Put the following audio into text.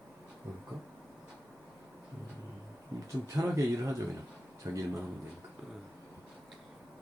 그럴까? 좀 편하게 일을 하죠, 그냥. 자기 일만 하면 되니까.